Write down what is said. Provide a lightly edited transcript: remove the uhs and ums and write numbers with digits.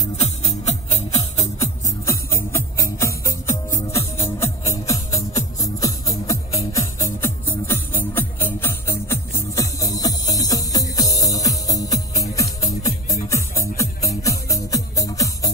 (no speech)